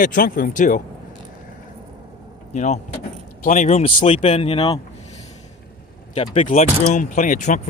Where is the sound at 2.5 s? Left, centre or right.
Left.